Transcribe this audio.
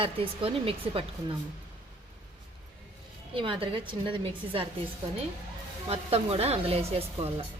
తీసుకొని మిక్సీ పట్టుకుందాము. ఈ మాదిరిగా చిన్నది మిక్సీ జార్ తీసుకొని మొత్తం కూడా అందులో వేసేసుకోవాలి.